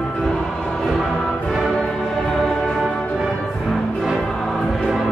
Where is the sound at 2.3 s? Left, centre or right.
Centre.